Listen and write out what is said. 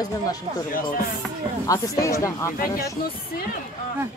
Возьмем нашим тоже попробовать. А ты стоишь, да? А, хорошо. Одну с сыром.